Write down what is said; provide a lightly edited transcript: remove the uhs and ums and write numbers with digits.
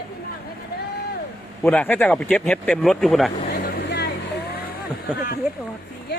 คุณนะเขาจะเอาไปเก็บเห็ดเต็มรถอยู่คุณนะ เฮ็ดออก